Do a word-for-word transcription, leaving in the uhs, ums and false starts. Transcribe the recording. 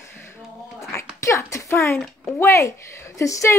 I got to find a way to save.